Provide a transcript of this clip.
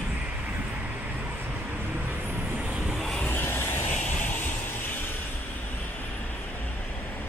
(no speech)